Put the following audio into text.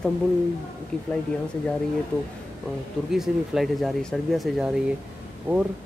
Istanbul की flight यहाँ से जा रही है तो तुर्की से भी फ़्लाइटें जा रही है, सर्बिया से जा रही है और।